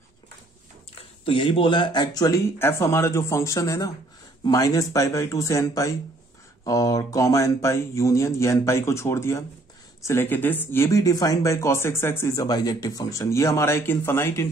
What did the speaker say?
तो यही बोला है एक्चुअली एफ हमारा जो फंक्शन है ना, minus pi by two से एन पाई और comma N पाई यूनियन, ये एन पाई को छोड़ दिया से लेके दिस, ये भी defined by cos x x is a bijective function. ये हमारा एक इनफाइनाइट।